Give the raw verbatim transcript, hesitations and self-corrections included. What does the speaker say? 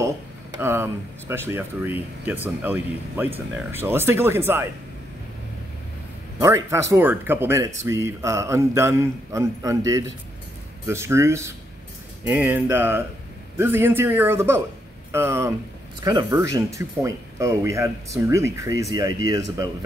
Um, especially after we get some L E D lights in there. So let's take a look inside. All right, fast forward a couple minutes. We've uh, undone, un undid the screws, and uh, this is the interior of the boat. Um, it's kind of version two point oh. We had some really crazy ideas about